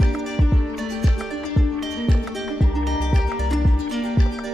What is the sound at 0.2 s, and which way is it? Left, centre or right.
Music, centre.